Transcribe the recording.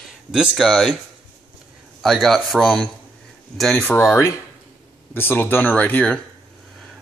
This guy I got from Danny Ferrari, this little Dunner right here.